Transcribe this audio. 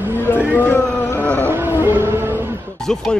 Digga. So, Freunde.